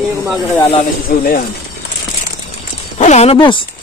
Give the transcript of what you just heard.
Umaga kaya ala na susunod na yan. Wala na, boss.